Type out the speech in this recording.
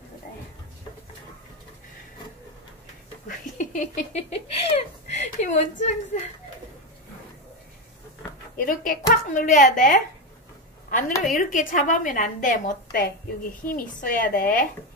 힘 엄청 세. 이렇게 콱 눌러야 돼. 안 누르면 이렇게 잡으면 안 돼. 못 돼. 여기 힘 있어야 돼.